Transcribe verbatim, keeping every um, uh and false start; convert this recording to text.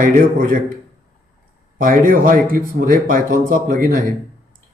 पायडेव project. पायडेव हा इक्लिप्समध्ये पायथॉनचा plugin आहे.